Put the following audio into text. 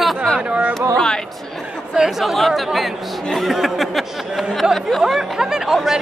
So adorable. Right. There's a lot to pinch. So if you haven't already.